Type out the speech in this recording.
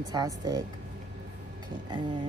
Fantastic. Okay, and